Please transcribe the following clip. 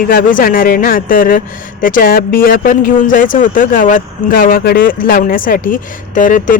गावी जाणार आहे ना, तर त्याच्या बिया पण घेऊन जायचं होतं गावाकडे लावण्यासाठी. तर ते.